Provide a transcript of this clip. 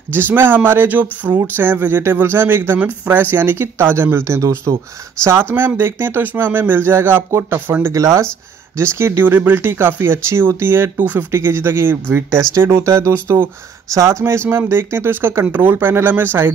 जिसमें हमारे जो फ्रूट्स हैं, वेजिटेबल्स हैं, हमें एकदम फ्रेश यानी कि ताज़ा मिलते हैं दोस्तों। साथ में हम देखते हैं तो इसमें हमें मिल जाएगा आपको टफंड ग्लास, जिसकी ड्यूरेबिलिटी काफ़ी अच्छी होती है, 250 kg तक ये टेस्टेड होता है दोस्तों। साथ में इसमें हम देखते हैं तो इसका कंट्रोल पैनल हमें साइड